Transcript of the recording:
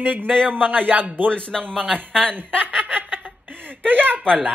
Na yung mga yagballs ng mga yan. Kaya pala.